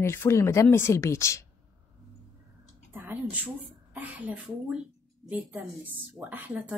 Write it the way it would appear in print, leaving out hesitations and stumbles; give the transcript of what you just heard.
الفول المدمس البيتي. تعالوا نشوف أحلى فول بيتدمس وأحلى طريقه.